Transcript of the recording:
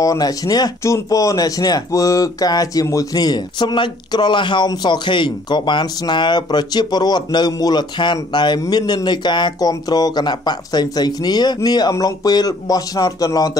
អ្នកឈ្នះជូនពរអ្នកឈ្នះធ្វើការជាមួយគ្នា។ សម្ដេចក្រឡាហោមសខេងក៏បានស្នើប្រជាពលរដ្ឋនៅមូលដ្ឋានដែលមាននិន្នាការគាំទ្រគណបក្សផ្សេងៗគ្នានាអំឡុងពេលបោះឆ្នោតកន្លងទៅ។